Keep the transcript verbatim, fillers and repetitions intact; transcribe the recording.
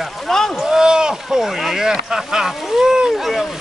Oh, yeah. Woo, that was